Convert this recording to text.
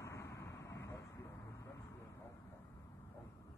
Danske Rauchbach.